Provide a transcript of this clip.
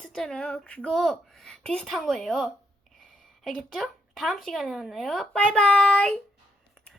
있었잖아요. 그거 비슷한 거예요. 알겠죠? 다음 시간에 만나요. 바이바이.